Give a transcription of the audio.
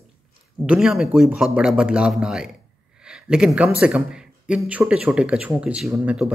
दुनिया में कोई बहुत बड़ा बदलाव ना आए, लेकिन कम से कम इन छोटे छोटे कछुओं के जीवन में तो।